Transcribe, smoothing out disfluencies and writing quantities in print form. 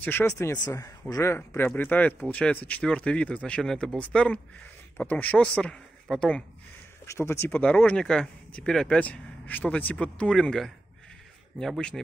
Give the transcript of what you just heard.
Путешественница уже приобретает, получается, четвертый вид. Изначально это был Стерн, потом Шоссер, потом что-то типа дорожника, теперь опять что-то типа туринга. Необычный.